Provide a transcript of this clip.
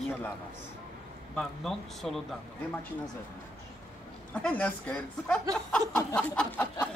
Nie dla was. Ma non solo da noi. Wy macie na zewnątrz. No scherzo.